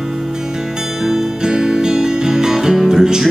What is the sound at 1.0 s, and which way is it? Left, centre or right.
Music, centre.